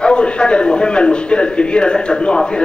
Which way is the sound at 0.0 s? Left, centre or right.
Left.